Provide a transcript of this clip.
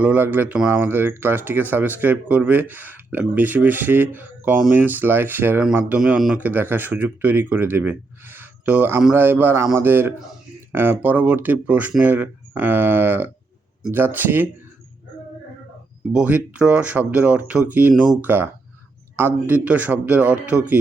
লাগলে তোমরা আমাদের ক্লাসটিকে সাবস্ক্রাইব করবে, বেশি বেশি কমেন্টস, লাইক, শেয়ারের মাধ্যমে অন্যকে দেখার সুযোগ তৈরি করে দেবে। তো আমরা এবার আমাদের পরবর্তী প্রশ্নের যাচ্ছি। বহিত্র শব্দের অর্থ কি? নৌকা। আদৃত শব্দের অর্থ কি?